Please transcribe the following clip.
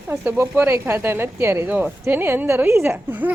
તો બપોરે ખાધા ને અત્યારે જો જેની અંદર હોઈ જા.